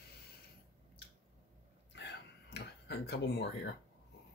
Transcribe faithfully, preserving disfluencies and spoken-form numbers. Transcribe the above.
A couple more here.